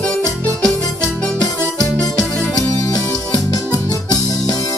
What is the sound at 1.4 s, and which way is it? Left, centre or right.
Music, left.